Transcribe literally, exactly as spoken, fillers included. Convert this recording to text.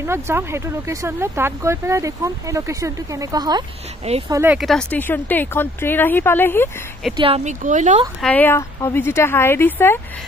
ট্ৰেইনত যাম সেইটো লোকেশ্যনলৈ, তাত গৈ পেলাই দেখুৱাম সেই লোকেশ্যনটো কেনেকুৱা হয়। এইফালে একেটা ষ্টেচনতে এইখন ট্ৰেইন আহি পালেহি। এতিয়া আমি গৈ লওঁ। এয়া অভিজিতে হাই দিছে।